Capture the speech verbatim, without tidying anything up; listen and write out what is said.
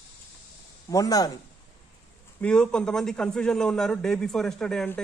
మొన్న అని. మీరు కొంతమంది కన్ఫ్యూజన్లో ఉన్నారు, day before yesterday అంటే.